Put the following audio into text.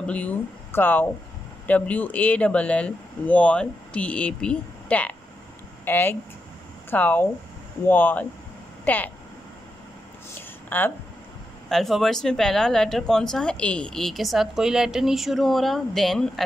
W cow, WALL wall, TAP tap. Egg, cow, wall, tap. अब alphabets में पहला letter कौन सा है? ए। ए के साथ कोई लेटर नहीं शुरू हो रहा। Then.